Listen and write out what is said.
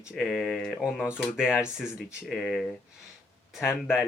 Ondan sonra değersizlik, tembel.